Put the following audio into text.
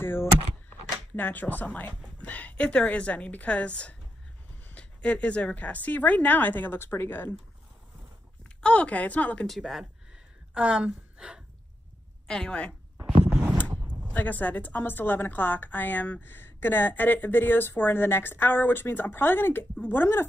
To natural sunlight, if there is any, because it is overcast. See, right now I think it looks pretty good. Oh, okay, it's not looking too bad. Anyway, like I said, it's almost 11 o'clock. I am gonna edit videos for the next hour, which means I'm probably gonna get, what I'm gonna